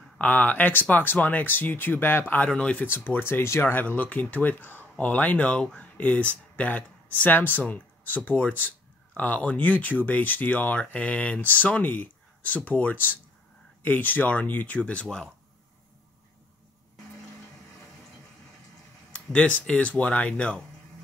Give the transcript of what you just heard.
Xbox One X YouTube app, I don't know if it supports HDR. I haven't looked into it. All I know is that Samsung supports on YouTube HDR, and Sony supports HDR on YouTube as well. This is what I know.